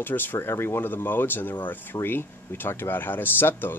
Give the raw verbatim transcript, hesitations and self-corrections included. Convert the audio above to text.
Filters for every one of the modes, and there are three. We talked about how to set those.